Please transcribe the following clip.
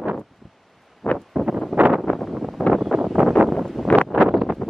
(no speech)